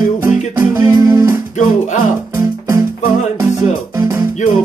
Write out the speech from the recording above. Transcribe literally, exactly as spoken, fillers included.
Feel weak at the knees. Go out, find yourself. You're